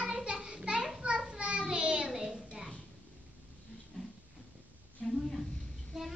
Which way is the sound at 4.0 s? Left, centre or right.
Left.